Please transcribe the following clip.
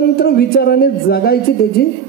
विचाराने जगायची त्याची.